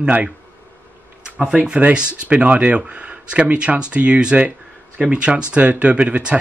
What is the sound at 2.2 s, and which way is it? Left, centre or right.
Speech, right.